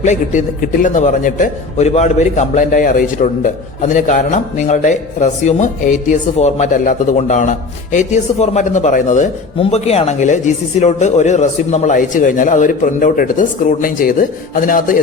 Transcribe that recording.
Reply കിട്ടില്ലെന്ന് പറഞ്ഞിട്ട് ഒരുപാട് പേര് കംപ്ലൈന്റായി അറിയിച്ചിട്ടുണ്ട്. അതിന് കാരണം നിങ്ങളുടെ resume ATS format അല്ലാത്തത് കൊണ്ടാണ്. ATS format എന്ന് പറയുന്നത് മുമ്പൊക്കെ ആണെങ്കിൽ GCCയിലോട്ട് ഒരു റെസ്യൂം നമ്മൾ അയച്ചു കഴിഞ്ഞാൽ അതൊരു പ്രിന്റ് ഔട്ട് എടുത്ത് സ്ക്രൂട്ടനൈ ചെയ്ത് അതിനകത്ത്.